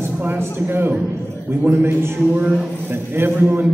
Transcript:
Class to go. We want to make sure that everyone